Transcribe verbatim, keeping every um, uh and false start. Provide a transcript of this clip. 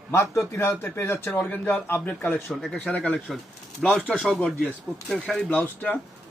মাত্র তিন হাজার পেয়ে যাচ্ছেন organza update collection, একটা সেরা কালেকশন। ব্লাউজটা সব গর্জিয়াস, প্রত্যেক শাড়ি ব্লাউজটা।